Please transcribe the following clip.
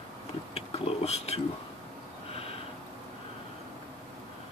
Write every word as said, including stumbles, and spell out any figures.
Pretty close to.